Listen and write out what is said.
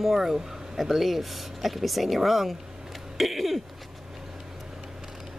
Moru, I believe. I could be saying you wrong.